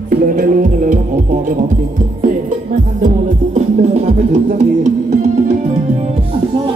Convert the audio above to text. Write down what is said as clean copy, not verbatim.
เลยไม่รู้กันเลยว่าของปลอมหรือของจริง ไม่ทันดูเลย เดินมาไม่ถึงสักที